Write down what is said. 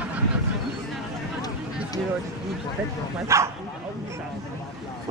Ich liebe heute gut. Bett meistens.